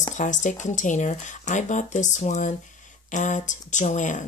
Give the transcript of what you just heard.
Plastic container. I bought this one at Joann.